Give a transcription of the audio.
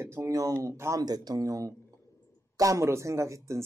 다음 대통령 감으로 생각했던.